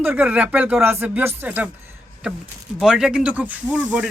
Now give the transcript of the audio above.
সুন্দর করে র্যাপেল করা আছে ভিউয়ার্স। এটা বডিটা কিন্তু খুব ফুল বডি।